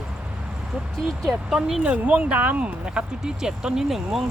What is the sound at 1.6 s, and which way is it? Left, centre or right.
Speech, centre.